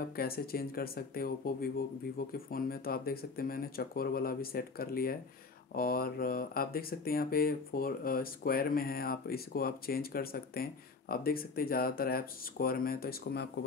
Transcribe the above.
आप कैसे चेंज कर सकते हैं ओप्पो वीवो के फ़ोन में। तो आप देख सकते हैं मैंने चकोर वाला भी सेट कर लिया है और आप देख सकते हैं यहाँ पे 4 स्क्वायर में है, आप इसको आप चेंज कर सकते हैं। आप देख सकते हैं ज़्यादातर ऐप्स स्क्वायर में है, तो इसको मैं आपको।